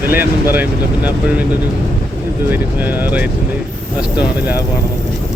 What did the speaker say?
വിലയൊന്നും പറയുന്നില്ല. പിന്നെ അപ്പോഴും പിന്നെ ഒരു ഇത് വരും, റേറ്റിന് നഷ്ടമാണ് ലാഭമാണെന്നൊക്കെ.